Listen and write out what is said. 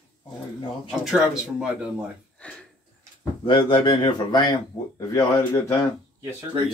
Oh, wait, no, I'm Travis from My Done Life. They've been here for VAMM. Have y'all had a good time? Yes, sir. Great.